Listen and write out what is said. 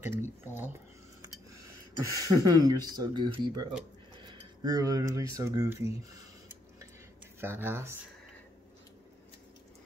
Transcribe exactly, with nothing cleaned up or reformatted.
Meatball. You're so goofy, bro. You're literally so goofy. Fat ass.